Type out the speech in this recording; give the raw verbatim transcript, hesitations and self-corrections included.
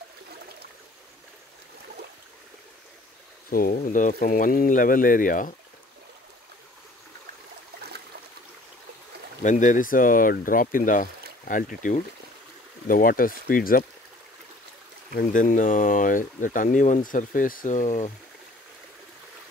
So the from one level area, when there is a drop in the altitude, the water speeds up, and then uh, that uneven surface uh,